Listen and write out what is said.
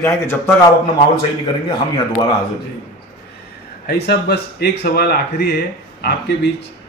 जाएं कि जब तक आप अपना माहौल सही नहीं करेंगे हम यहाँ दोबारा हाजिर नहीं। भाई साहब, बस एक सवाल आखिरी है आपके बीच।